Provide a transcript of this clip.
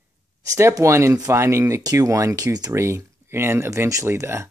Step one in finding the Q1, Q3, and eventually the